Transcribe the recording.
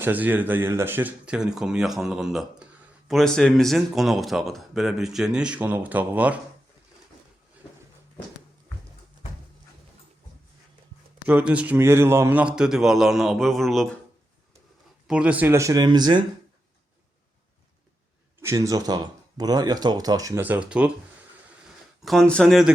Mərkəzi yerdə yerləşir, texnikumun yaxınlığında. Burası evimizin qonaq otağıdır. Belə bir geniş qonaq otağı var. Gördüyünüz kimi yeri laminatdır, divarlarına aboy vurulub. Burada isə yerləşir evimizin ikinci otağı. Bura yataq otağı kimi nəzərdə tutulub. Kondisioner də.